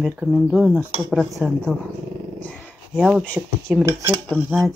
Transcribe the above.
Рекомендую на 100%. Я вообще к таким рецептам, знаете,